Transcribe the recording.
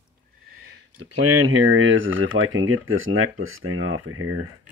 The plan here is if I can get this necklace thing off of here.